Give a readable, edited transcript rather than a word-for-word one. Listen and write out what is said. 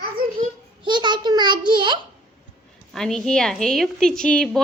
अजून ही काय की माझी आहे. आणि ही आहे युक्तीची.